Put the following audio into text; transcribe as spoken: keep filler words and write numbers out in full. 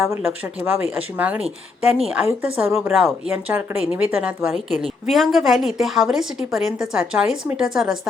लक्ष ठेवावे, अशी मागणी त्यांनी आयुक्त सौरभ राव यांच्याकडे निवेदनाद्वारे केली. विहंग व्हॅली ते हावरे सिटीपर्यंतचा चाळीस मीटरचा रस्ता.